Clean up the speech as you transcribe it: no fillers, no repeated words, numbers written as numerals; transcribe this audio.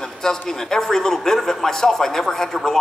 and the testing and every little bit of it myself. I never had to rely